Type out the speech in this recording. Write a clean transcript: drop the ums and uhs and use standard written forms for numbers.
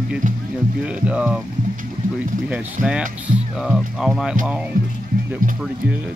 Good. We had snaps all night long that were pretty good.